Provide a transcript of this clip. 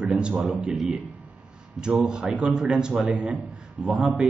Confidence वालों के लिए। जो हाई कॉन्फिडेंस वाले हैं वहाँ पे।